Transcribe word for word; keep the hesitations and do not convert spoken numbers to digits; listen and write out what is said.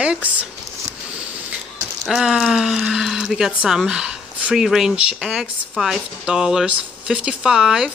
Eggs. Uh, we got some free range eggs, five dollars fifty-five.